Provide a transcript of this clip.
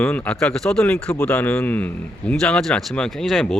아까 그 서든링크보다는 웅장하진 않지만 굉장히